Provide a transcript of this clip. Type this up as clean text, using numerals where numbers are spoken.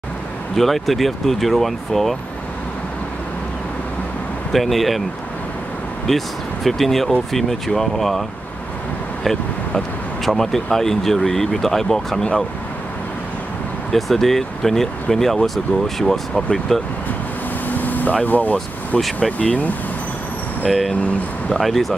July 30th, 2014, 10 a.m. This 15-year-old female Chihuahua had a traumatic eye injury with the eyeball coming out. Yesterday, 20 hours ago, she was operated. The eyeball was pushed back in and the eyelids are